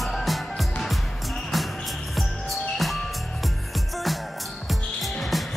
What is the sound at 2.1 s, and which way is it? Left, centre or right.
Music, centre.